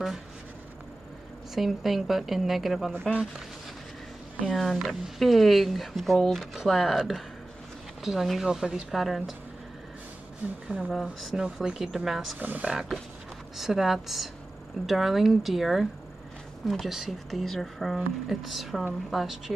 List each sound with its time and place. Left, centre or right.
1.5 s a woman's voice: centre
2.9 s speech: centre
4.7 s speech: centre
5.2 s a woman's voice: centre
10.4 s speech: right
10.9 s a woman's voice: centre
12.4 s speech: right
12.6 s a woman's voice: centre